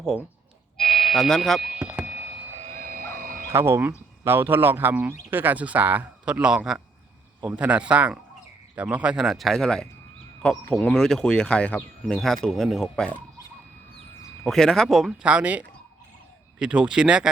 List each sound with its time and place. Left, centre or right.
0.9 s a man's voice: centre
1.8 s a sound: centre
3.5 s a man's voice: right; by 13.1 s centre
14.4 s a man's voice: centre
15.2 s speech: centre